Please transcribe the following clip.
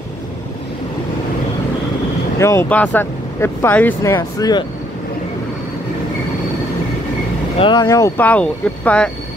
1583，110年4月。1585，100。